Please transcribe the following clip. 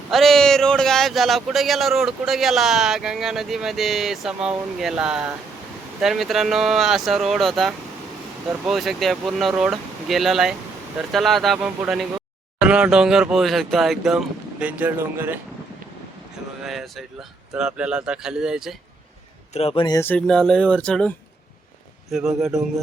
अरे, रोड गायब झाला. कुठे गेला रोड? कुठे गेला? गंगा नदीमध्ये समावून गेला. तर मित्रांनो, असा रोड होता. तर पाहू शकते, पूर्ण रोड गेलेला आहे. तर चला, आता आपण पुढे निघू. मित्रांनो, डोंगर पाहू शकता, एकदम डेंजर डोंगर आहे. हे बघा या साईडला. तर आपल्याला आता खाली जायचंय. तर आपण ह्या साईडनं आलोय वर चढून. हे बघा डोंगर.